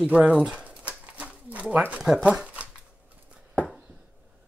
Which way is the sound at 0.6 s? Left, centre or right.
Right.